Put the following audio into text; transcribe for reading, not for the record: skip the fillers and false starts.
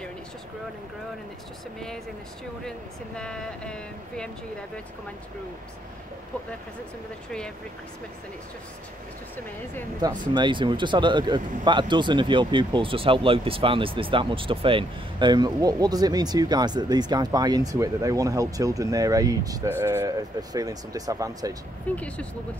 And it's just grown and grown, and it's just amazing. The students in their VMG, their vertical mentor groups, put their presents under the tree every Christmas, and it's just amazing. That's amazing. We've just had about a dozen of your pupils just help load this van. There's that much stuff in. What does it mean to you guys that these guys buy into it, that they want to help children their age that are feeling some disadvantage? I think it's just lovely.